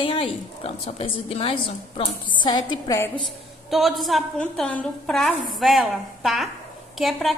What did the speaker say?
Aí. Pronto, só preciso de mais um. Pronto, 7 pregos, todos apontando pra vela, tá? Que é pra